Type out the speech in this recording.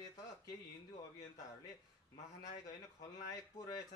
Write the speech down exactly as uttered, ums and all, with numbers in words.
त केही हिन्दू अभियन्ताहरूले महानायक होइन खलनायक पो रहेछ।